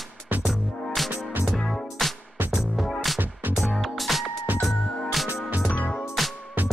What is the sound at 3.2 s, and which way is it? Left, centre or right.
Music, right.